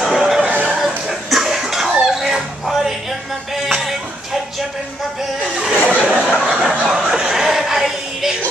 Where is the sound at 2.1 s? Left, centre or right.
Centre.